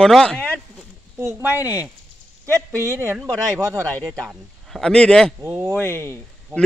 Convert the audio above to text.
เนาะ แม่น ปลูกใหม่นี่ 7 ปีนี่มันบ่ได้พอเท่าใดเด้อาจารย์ อันนี้เด้ โอ้ย ผม